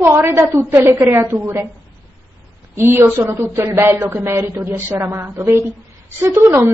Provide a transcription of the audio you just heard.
Cuore da tutte le creature. Io sono tutto il bello che merito di essere amato, vedi? Se tu non